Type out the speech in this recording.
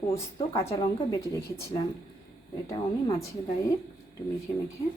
পোস্ত, কাঁচা লঙ্কা বেটে রেখেছিলাম, এটাও আমি মাছের গায়ে একটু মেখে মেখে।